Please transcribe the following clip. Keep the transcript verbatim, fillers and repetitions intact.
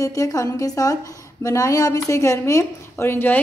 देती है खानों के साथ। बनाएं आप इसे घर में और एंजॉय।